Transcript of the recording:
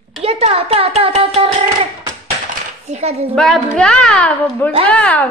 Io ta ta ta ta ta. Si cade. Ma bravo, bravo.